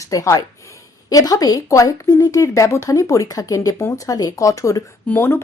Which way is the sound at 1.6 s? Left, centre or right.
Left.